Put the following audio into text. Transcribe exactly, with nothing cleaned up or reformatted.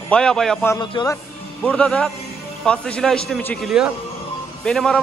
Baya baya parlatıyorlar. Burada da pastacılığa işlemi çekiliyor. Benim araba